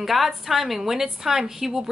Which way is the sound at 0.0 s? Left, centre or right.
Centre.